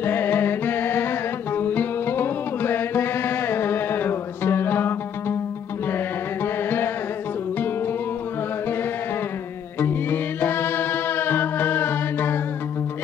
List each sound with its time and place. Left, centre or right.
0.0 s music: left
6.4 s music: left
9.8 s music: left